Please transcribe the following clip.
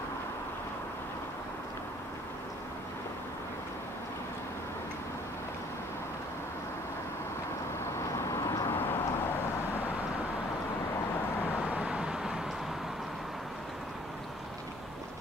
(no speech)